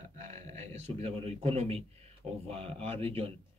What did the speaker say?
Esubisa mondo economy of our region.